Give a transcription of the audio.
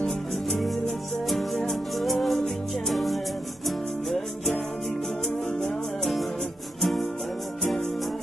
Bila saja perbincangan menjadi perbalahan, manakah